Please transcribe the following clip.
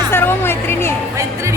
सर्व मैत्रिणी आहे. मैत्रिणी.